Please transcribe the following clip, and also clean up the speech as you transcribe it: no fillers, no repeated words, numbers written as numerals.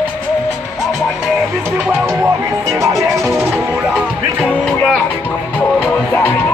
Bituuba.